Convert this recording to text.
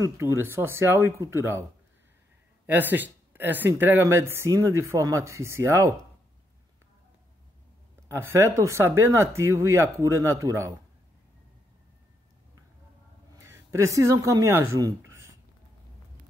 Estrutura social e cultural. Essa entrega à medicina de forma artificial afeta o saber nativo e a cura natural. Precisam caminhar juntos.